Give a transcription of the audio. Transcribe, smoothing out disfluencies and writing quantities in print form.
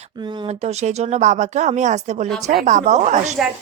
তো সেই জন্য বাবাকেও আমি আসতে বলেছি, আর বাবাও আসবে।